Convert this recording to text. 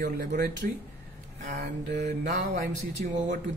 Your laboratory, and now I'm switching over to